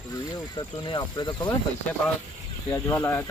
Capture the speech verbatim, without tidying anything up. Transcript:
જોઈએ ઉતરતું નહીં. આપણે તો ખબર ને પૈસા પાછા વ્યાજવા લાયા.